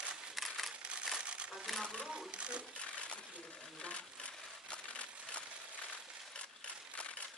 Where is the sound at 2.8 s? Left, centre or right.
Left.